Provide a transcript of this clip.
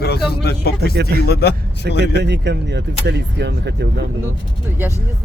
Сразу, знаешь, попустила, да? Так это не ко мне, а ты в солистке он хотел, да? Он думал. Ну, я же не.